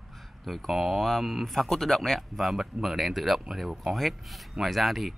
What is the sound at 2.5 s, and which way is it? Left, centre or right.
Speech, centre.